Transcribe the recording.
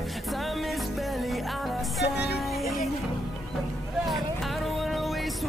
Time is barely on our side. I don't wanna waste.